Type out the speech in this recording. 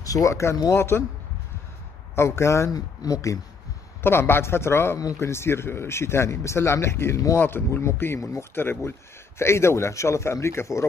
سواء كان مواطن أو كان مقيم. طبعا بعد فترة ممكن يصير شيء ثاني، بس هلا عم نحكي المواطن والمقيم والمغترب في أي دولة، إن شاء الله في أمريكا، في أوروبا.